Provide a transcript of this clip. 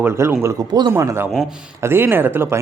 தகவல்கள் உங்களுக்கு போதுமானதாகவும் அதே நேரத்தில்.